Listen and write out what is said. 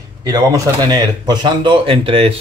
Y lo vamos a tener posando entre